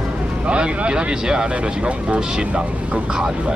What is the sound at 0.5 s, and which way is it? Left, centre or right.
Speech, right.